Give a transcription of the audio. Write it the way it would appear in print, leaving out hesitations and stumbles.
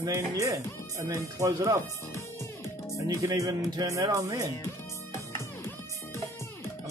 And then, yeah, and then close it up. And you can even turn that on there.